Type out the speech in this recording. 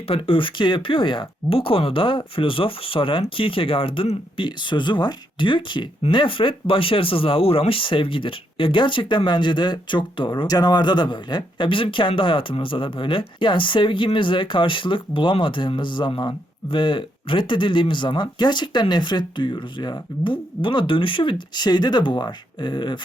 Hani öfke yapıyor ya. Bu konuda filozof Soren Kierkegaard'ın bir sözü var. Diyor ki nefret başarısızlığa uğramış sevgidir. Ya gerçekten bence de çok doğru. Canavarda da böyle. Ya bizim kendi hayatımızda da böyle. Yani sevgimize karşılık bulamadığımız zaman ve reddedildiğimiz zaman gerçekten nefret duyuyoruz ya. Buna dönüşü bir şeyde de bu var.